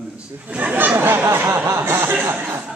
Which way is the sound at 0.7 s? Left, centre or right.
Right.